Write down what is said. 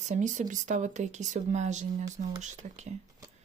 Самі собі ставите якісь обмеження, знову ж таки.